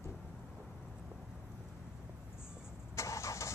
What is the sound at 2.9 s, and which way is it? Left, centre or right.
Vehicle, left.